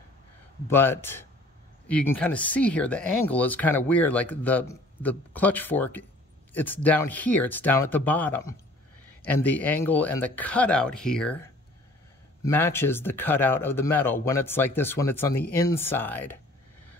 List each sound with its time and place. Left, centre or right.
0.7 s speech: centre
12.4 s speech: centre